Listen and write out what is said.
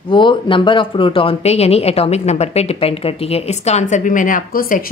वो number of proton पे यानी एटॉमिक नंबर पे डिपेंड करती है। इसका आंसर भी मैंने आपको सेक्शन